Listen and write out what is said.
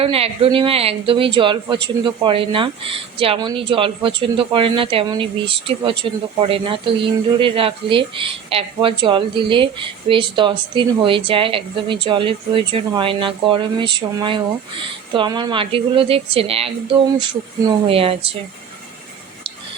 কারণ অ্যাগ্লোনিমা একদমই জল পছন্দ করে না, যেমনই জল পছন্দ করে না তেমনই বৃষ্টি পছন্দ করে না। তো ইনডোরে রাখলে একবার জল দিলে বেশ 10 দিন হয়ে যায়, একদমই জলের প্রয়োজন হয় না গরমের সময়ও। তো আমার মাটিগুলো দেখছেন একদম শুকনো হয়ে আছে।